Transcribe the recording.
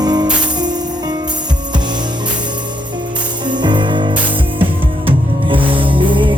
มี